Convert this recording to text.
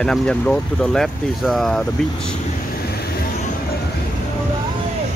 Nam Yan Road to the left is the beach.